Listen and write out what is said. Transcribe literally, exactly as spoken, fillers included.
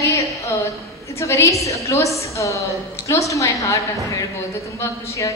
It's a very close close to my heart ಅಂತ ಹೇಳ್ಬೋದು. ತುಂಬ ಖುಷಿಯಾಗಿ.